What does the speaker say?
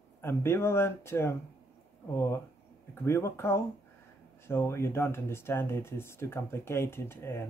Ambivalent or equivocal, so you don't understand it, it's too complicated and